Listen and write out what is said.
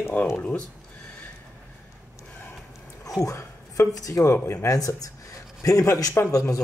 Euro los. Puh, 50 Euro im Einsatz. Bin ich mal gespannt, was man so.